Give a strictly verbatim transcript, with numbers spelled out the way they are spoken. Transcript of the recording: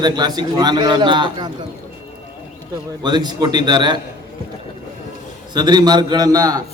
Classic ವಾಹನಗಳನ್ನು ಒದಗಿಸಿಕೊಟ್ಟಿದ್ದಾರೆ. ಸದರಿ ಮಾರ್ಗಗಳನ್ನು.